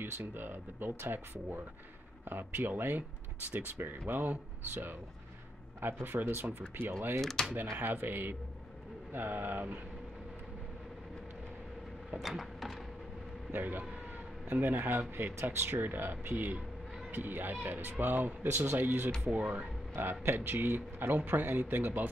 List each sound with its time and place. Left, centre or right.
0.0 s speech: right
5.8 s speech: right
7.4 s speech: centre
7.7 s speech: right
12.2 s a sound: centre
13.5 s speech: right
16.3 s speech: right
17.1 s speech: right